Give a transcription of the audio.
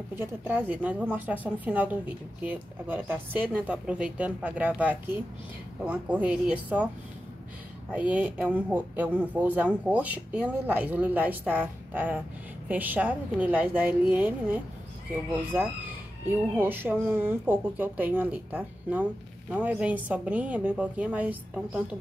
Eu podia ter trazido, mas vou mostrar só no final do vídeo, porque agora tá cedo, né? Tô aproveitando pra gravar aqui. É uma correria só. Aí vou usar um roxo e um lilás. O lilás tá fechado, o lilás da LM, né? Que eu vou usar. E o roxo é um pouco que eu tenho ali, tá? Não é bem sobrinha, bem pouquinho, mas é um tanto.